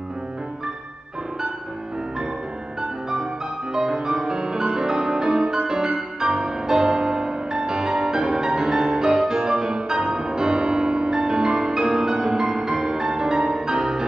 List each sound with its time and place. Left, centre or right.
3.7 s music: centre